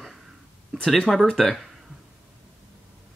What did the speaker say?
Today's my birthday.